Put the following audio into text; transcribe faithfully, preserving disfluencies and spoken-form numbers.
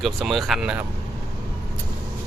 กือบเสมอคันนะครับ